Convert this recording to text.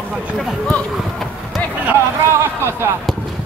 Prova qualcosa.